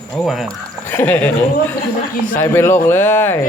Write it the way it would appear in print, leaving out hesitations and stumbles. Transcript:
เอาว่ะ ใส่ไปลงเลย